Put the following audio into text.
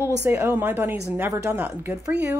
Will say, oh, my bunny's never done that. Good for you.